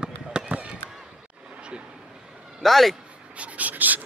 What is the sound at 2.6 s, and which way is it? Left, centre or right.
Speech, centre.